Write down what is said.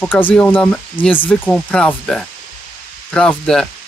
Pokazują nam niezwykłą prawdę. Prawdę.